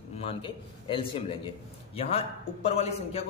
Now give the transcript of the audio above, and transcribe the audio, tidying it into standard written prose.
मान के एलसीएम लेंगे। यहाँ ऊपर वाली संख्या को।